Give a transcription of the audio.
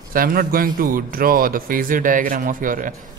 So I'm not going to draw the phasor diagram of your